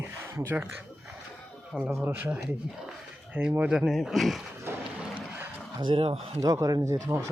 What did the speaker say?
যাক, আল্লাহ ভরসা। এই ময়দানে হাজিরা দোয়া করেন যে।